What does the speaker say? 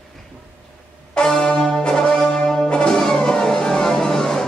(no speech)